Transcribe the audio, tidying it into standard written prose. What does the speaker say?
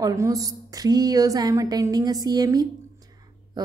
Almost 3 years I am attending a CME.